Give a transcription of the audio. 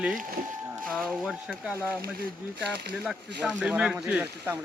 वर्षकाला म्हणजे जी काय आपली लागते तांबडी मिरची. तांबडी.